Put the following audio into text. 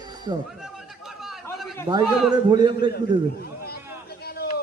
মাইকে বলে ভলিউমটা একটু দেবে।